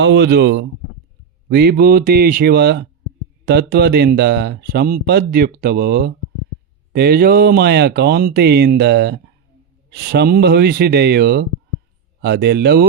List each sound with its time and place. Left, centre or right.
0.0 s speech: right